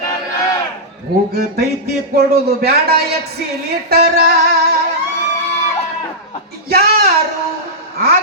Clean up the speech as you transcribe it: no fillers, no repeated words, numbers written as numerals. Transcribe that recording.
ಹೋಗತೈತಿ ಕೊಡುದು ಬ್ಯಾಡ ಎಕ್ಸಿಲೀಟರ. ಯಾರು?